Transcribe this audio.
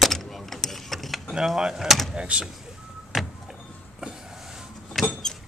The wrong direction. No, I actually.